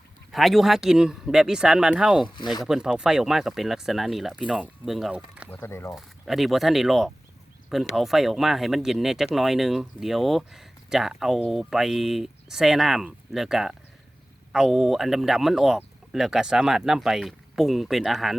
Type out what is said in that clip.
หาอยู่หากินแบบอีสานบ้านเฮานี่ก็เพิ่นเผาไฟออกมาก็เป็นลักษณะนี้ล่ะพี่น้องเบิ่งเอา บ่ทันได้ลอก อันนี้บ่ทันได้ลอก เพิ่นเผาไฟออกมาให้มันเย็นแหน่จักหน่อยหนึ่ง เดี๋ยวจะเอาไปแช่น้ำ แล้วก็เอาอันดำๆมันออก แล้วก็สามารถนำไปปรุงเป็นอาหาร